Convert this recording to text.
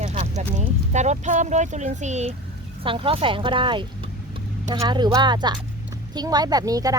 เนี่ยค่ะแบบนี้จะรดเพิ่มด้วยจุลินทรีย์สังเคราะห์แสงก็ได้ นะคะ หรือว่าจะ ทิ้งไว้แบบนี้ก็ได้